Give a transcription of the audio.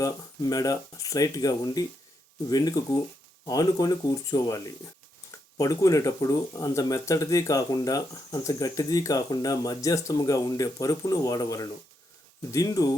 మెడ స్ట్రైట్గా ఉండి వెనుకకు ఆనుకొని కూర్చోవాలి. పడుకునేటప్పుడు అంత మెత్తటిది కాకుండా అంత గట్టిది కాకుండా మధ్యస్థముగా ఉండే పరుపును వాడవలెను. దిండు.